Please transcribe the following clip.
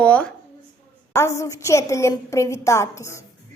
А з вчителем привітатись.